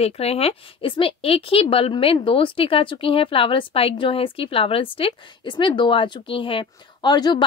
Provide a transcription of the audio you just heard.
देख रहे हैं इसमें एक ही बल्ब में दो स्टिक आ चुकी हैं। फ्लावर स्पाइक जो है इसकी फ्लावर स्टिक इसमें दो आ चुकी हैं। और जो